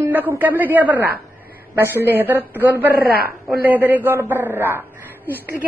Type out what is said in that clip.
يماكم كاملة ديال برا، باش اللي هضرت تقول برا واللي هضر يقول برا.